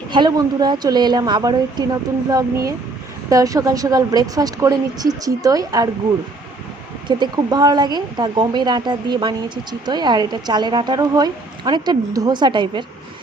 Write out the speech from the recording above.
Hello বন্ধুরা, চলে এলাম আবারও একটি নতুন ব্লগ নিয়ে। তো সকাল সকাল ব্রেকফাস্ট করে নিচ্ছি চিতই আর গুড়। খেতে খুব ভালো লাগে। এটা গমের আটা দিয়ে বানিয়েছি চিতই, আর এটা চালের আটারও হয়, অনেকটা ধোসা টাইপের।